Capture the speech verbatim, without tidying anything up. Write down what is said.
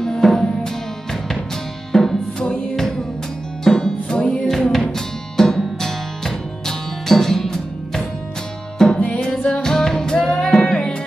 For you, for you. There's a hunger.